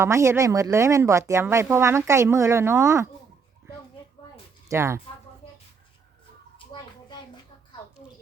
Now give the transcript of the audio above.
เอามาเฮ็ดไว้หมดเลยแม่นบ่เตรียมไว้เพราะว่ามันใกล้มื้อแล้วเนาะ ต้องเฮ็ดไว้ จ้ะ ถ้าบ่เฮ็ดไว้บ่ได้มันก็เข้าตู้